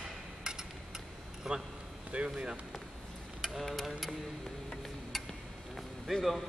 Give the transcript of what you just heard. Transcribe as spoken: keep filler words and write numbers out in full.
Come on, stay with me now. Bingo.